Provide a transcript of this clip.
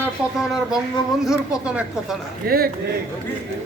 পতন আর বঙ্গবন্ধুর পতন এক কথা না।